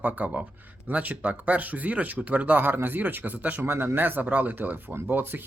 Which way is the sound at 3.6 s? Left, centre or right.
Right.